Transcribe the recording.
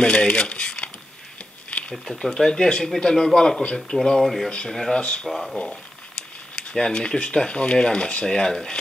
Jo. Että en tiedä sit mitä nuo valkoiset tuolla on, jos se ne rasvaa oo. Jännitystä on elämässä jälleen.